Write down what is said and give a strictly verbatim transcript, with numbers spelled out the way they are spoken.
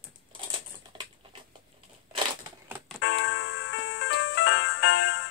(no speech)